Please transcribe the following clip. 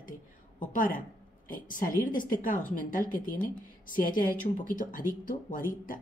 O para salir de este caos mental que tiene, se haya hecho un poquito adicto o adicta.